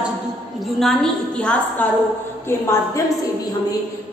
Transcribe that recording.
यूनानी इतिहासकारों के माध्यम से भी हमें।